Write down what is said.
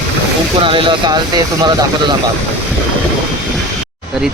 कोण कोण आलेलं काल ते तुम्हाला दाखवतो, थांबा. तर.